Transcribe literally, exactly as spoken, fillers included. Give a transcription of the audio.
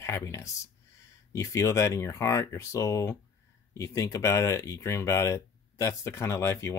Happiness. You feel that in your heart, your soul. You think about it, you dream about it. That's the kind of life you want.